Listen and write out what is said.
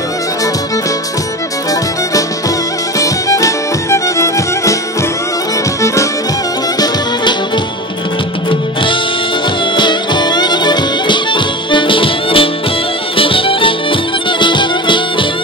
(no speech)